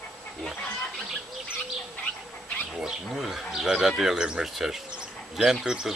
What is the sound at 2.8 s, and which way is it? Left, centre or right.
Livestock, centre.